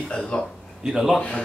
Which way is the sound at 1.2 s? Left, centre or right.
Left.